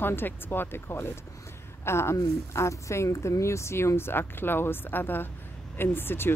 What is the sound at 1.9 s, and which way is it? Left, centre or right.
Speech, left.